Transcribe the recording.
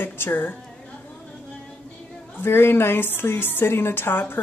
Picture. Very nicely sitting atop her.